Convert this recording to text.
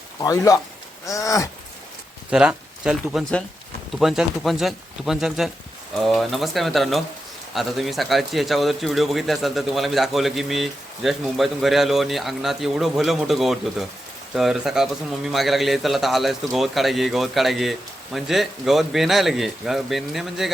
आईला. चला चल, तू पण चल, तू पण चल, तू पण चल, तू पण चल, चल. नमस्कार मित्रांनो, आता तुम्ही सकाळची ह्याच्या अगोदरची व्हिडिओ बघितली असाल तर तुम्हाला मी दाखवलं की मी जस्ट मुंबईतून घरी आलो आणि अंगणात एवढं भलं मोठं गवत होतं. तर सकाळपासून मम्मी मागे लागली, चला आता आलायस तू, गवत काढाय घे, गवत काढाय घे, म्हणजे गवत बेनायला घे. बेनणे म्हणजे.